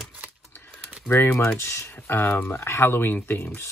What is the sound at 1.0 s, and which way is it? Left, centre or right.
Speech, left.